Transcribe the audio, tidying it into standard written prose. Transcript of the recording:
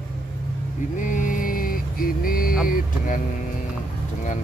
Ini dengan.